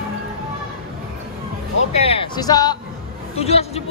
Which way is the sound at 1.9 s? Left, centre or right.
Centre.